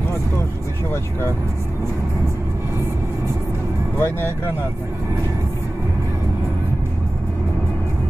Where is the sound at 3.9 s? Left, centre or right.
Left.